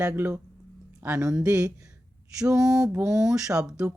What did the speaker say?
লাগলো। আনন্দে চোঁ বোঁ শব্দ।